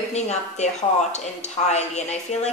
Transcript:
Opening up their heart entirely. And I feel like